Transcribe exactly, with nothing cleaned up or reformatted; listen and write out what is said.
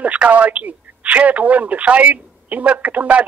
እስከ አዋቂ፣ ሴት ወንድ ሳይል ሊመክትና።